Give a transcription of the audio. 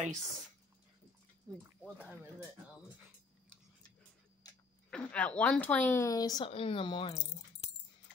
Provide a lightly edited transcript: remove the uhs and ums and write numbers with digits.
What time is it? At 1:20 something in the morning.